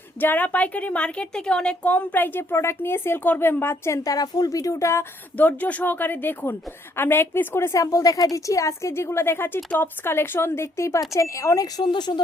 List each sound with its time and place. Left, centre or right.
0.2 s a woman's voice: left
4.0 s speech: left
5.4 s a woman's voice: left
7.8 s a woman's voice: left